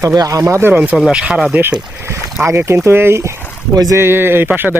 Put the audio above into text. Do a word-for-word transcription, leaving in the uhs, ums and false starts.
তবে আমাদের অঞ্চল না, সারা দেশে। আগে কিন্তু এই ওই যে এই পাশে।